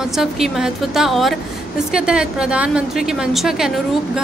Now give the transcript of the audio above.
महोत्सव की महत्वता और इसके तहत प्रधानमंत्री की मंशा के अनुरूप।